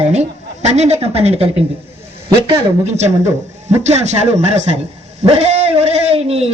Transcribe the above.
అని 12:12 తెలిపింది. ఎక్కాలు ముగించే ముందు ముఖ్యాంశాలు మరోసారి. ఒరే ఒరే నీ.